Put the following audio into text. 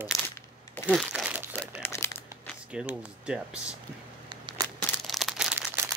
Oh, got it upside down. Skittles Dips.